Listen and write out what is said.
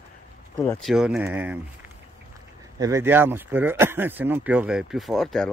Colazione e vediamo, spero se non piove più forte.